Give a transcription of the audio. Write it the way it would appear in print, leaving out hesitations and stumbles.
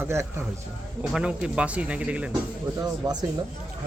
আগে একটা হয়েছে। ওখানেও কি বাসই নাকি দেখলেন? ওটা বাসেই না।